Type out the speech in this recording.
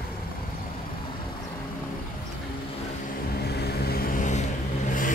(no speech)